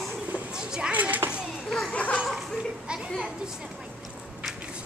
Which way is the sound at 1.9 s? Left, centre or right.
Left.